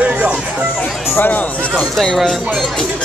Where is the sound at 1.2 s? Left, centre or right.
Left.